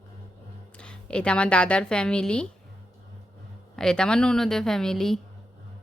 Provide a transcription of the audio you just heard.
এটা আমার দাদার ফ্যামিলি, আর এটা আমার ননদের ফ্যামিলি।